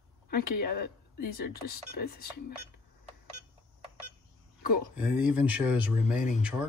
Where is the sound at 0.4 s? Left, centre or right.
Left.